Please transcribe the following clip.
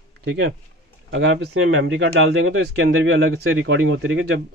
ठीक है। अगर आप इसमें मेमोरी कार्ड डाल देंगे तो इसके अंदर भी अलग से रिकॉर्डिंग होती रहेगी। जब